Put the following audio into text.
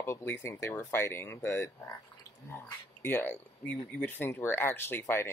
Probably think they were fighting, but yeah, you would think you were actually fighting.